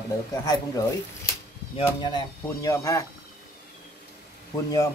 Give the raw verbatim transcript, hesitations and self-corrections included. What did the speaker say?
Được hai phân rưỡi nhôm nha anh em, full nhôm ha, full nhôm.